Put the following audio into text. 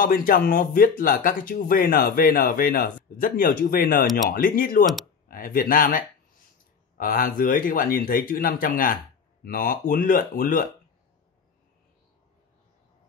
Bên trong nó viết là các cái chữ VN, VN, VN, rất nhiều chữ VN nhỏ lít nhít luôn. Đấy, Việt Nam đấy. Ở hàng dưới thì các bạn nhìn thấy chữ 500 ngàn, nó uốn lượn uốn lượn.